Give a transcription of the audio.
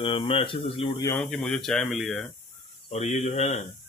मैं अच्छे से इसलिए उठ गया हूँ कि मुझे चाय मिली है। और ये जो है।